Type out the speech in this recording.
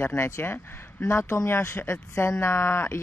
Internecie. Natomiast cena